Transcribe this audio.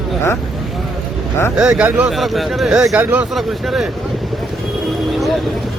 হ্যাঁ হ্যাঁ, এই গাড়ি লড়াচড়া করিস না রে, এই গাড়ি লড়াচড়া করিস না রে।